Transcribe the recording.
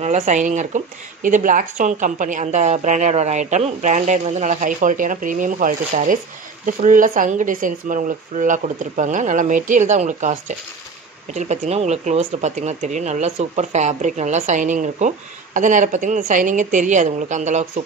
நல்லா சைனிங்காக இருக்கும். இது black stone company அந்த பிராண்டடோட ஐட்டம். பிராண்டட் வந்து நல்லா ஹை குவாலிட்டியான ப்ரீமியம் குவாலிட்டி சாரீஸ். இது ஃபுல்லாக சங்கு டிசைன்ஸ் மாதிரி உங்களுக்கு ஃபுல்லாக கொடுத்துருப்பாங்க. நல்லா மெட்டீரியல் தான் உங்களுக்கு காஸ்ட்டு. மெட்டீரியல் பார்த்தீங்கன்னா உங்களுக்கு க்ளோஸில் பார்த்தீங்கன்னா தெரியும். நல்லா சூப்பர் ஃபேப்ரிக், நல்லா சைனிங் இருக்கும். அதே நேரம் பார்த்தீங்கன்னா சைனிங்கே தெரியாது உங்களுக்கு, அந்தளவுக்கு.